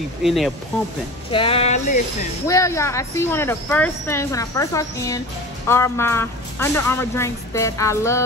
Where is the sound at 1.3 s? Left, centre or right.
Centre.